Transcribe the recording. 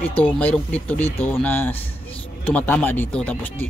Ito, mayroong dito na tumatama dito, tapos.